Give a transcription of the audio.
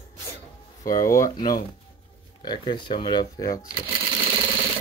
For what now? That question I have to ask you.